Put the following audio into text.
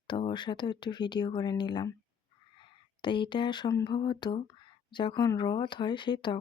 তো ওর সাথেও একটু ভিডিও করে নিলাম। তো এটা সম্ভবত যখন রথ হয় সেই তখন।